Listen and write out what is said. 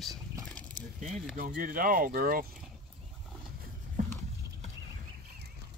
Miss Candy's gonna get it all, girls.